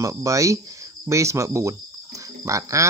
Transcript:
មើ3 B ស្មើ4បាទ A។